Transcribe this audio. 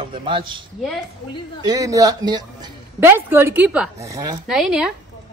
Of the match. Yes. Hii ni Best goalkeeper. Na hii ni ya?